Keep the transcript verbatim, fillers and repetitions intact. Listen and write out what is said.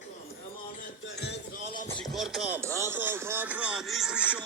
Emanet de en sağlam sigortam. Rahat ol toprağım, hiçbir şey.